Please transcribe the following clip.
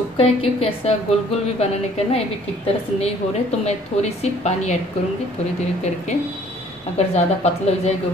सूखा है क्योंकि ऐसा गोल गोल भी बनाने का ना ये भी ठीक तरह से नहीं हो रहे, तो मैं थोड़ी सी पानी ऐड करूँगी थोड़ी धीरे करके। अगर ज़्यादा पतला हो जाएगा।